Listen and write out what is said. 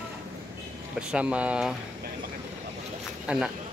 Bersama anak.